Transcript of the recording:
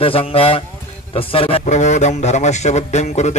संघ तत्सर्वे प्रबोधं धर्मस्य बुद्धिं कुरुते।